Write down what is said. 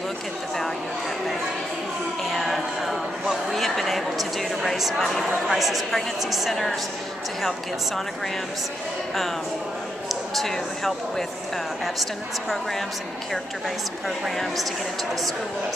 Look at the value of that baby. And what we have been able to do to raise money for crisis pregnancy centers, to help get sonograms, to help with abstinence programs and character-based programs, to get into the schools.